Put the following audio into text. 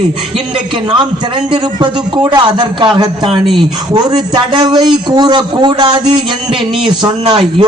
இன்றைக்கு நாம் திரண்டிருப்பது கூட அதற்காகத்தானே. ஒரு தடவை கூறக்கூடாது என்று நீ சொன்னாய்.